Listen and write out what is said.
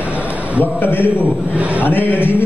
ఒక్క వెలుగు అనేక జీవితాలు.